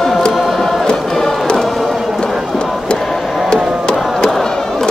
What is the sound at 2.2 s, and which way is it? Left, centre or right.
Run, left.